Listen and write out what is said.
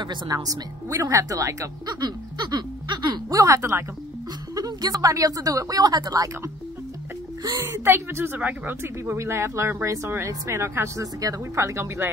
Service announcement. We don't have to like them. We don't have to like them. Get somebody else to do it. We don't have to like them. Thank you for choosing Rock and Roll TV, where we laugh, learn, brainstorm, and expand our consciousness together. We probably gonna be laughing.